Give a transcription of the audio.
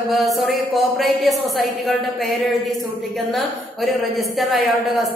Sorry, cooperative സൊസൈറ്റികളുടെ പേരെഴുതി സൂക്ഷിക്കുന്ന ഒരു രജിസ്റ്റർ അയാളുടെ.